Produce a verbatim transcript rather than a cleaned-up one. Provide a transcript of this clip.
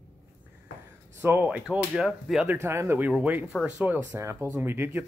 So I told you the other time that we were waiting for our soil samples, and we did get